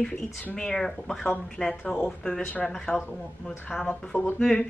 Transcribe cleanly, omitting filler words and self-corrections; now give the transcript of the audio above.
Even iets meer op mijn geld moet letten of bewuster met mijn geld om moet gaan. Want bijvoorbeeld nu